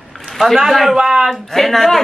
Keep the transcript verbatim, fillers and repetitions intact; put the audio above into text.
Another one! Another.